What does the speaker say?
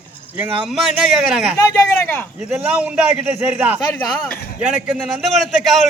எங்க அம்மா என்ன கேக்குறாங்க? என்ன கேக்குறாங்க? இதெல்லாம் உண்டாக்கிட்ட சரிதான். சரிதான். எனக்கு இந்த நந்தவனத்தை காவல்.